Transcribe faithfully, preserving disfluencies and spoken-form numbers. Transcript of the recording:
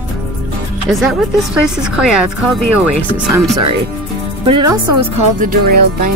Is that what this place is called? Yeah, it's called the Oasis. I'm sorry. But it also is called the Derailed Diner.